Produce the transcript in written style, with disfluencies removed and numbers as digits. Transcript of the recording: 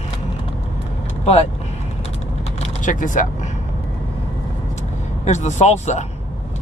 But check this out. Here's the salsa.